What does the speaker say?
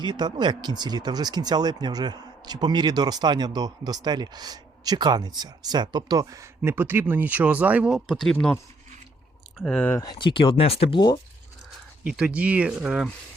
Літа, ну як в кінці літа, вже з кінця липня, вже чи по мірі доростання до стелі, чеканиться. Все. Тобто не потрібно нічого зайвого, потрібно тільки одне стебло, і тоді.